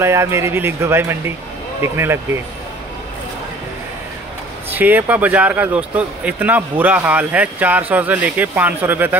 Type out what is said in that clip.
यार मेरी भी लिख दो भाई, मंडी दिखने लग गए। सेब का बाजार का दोस्तों इतना बुरा हाल है, 400 से लेके 500 रुपये तक।